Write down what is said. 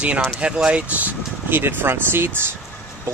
Xenon headlights, heated front seats,